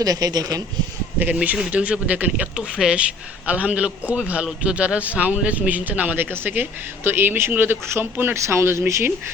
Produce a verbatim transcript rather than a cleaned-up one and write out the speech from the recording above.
দেখাই, দেখেন দেখেন মেশিনের ভিতর অংশ দেখেন এত ফ্রেশ, আলহামদুলিল্লাহ খুবই ভালো। তো যারা সাউন্ডলেস মেশিন চান আমাদের কাছ থেকে, তো এই মেশিনগুলোতে সম্পূর্ণ সাউন্ডলেস মেশিন।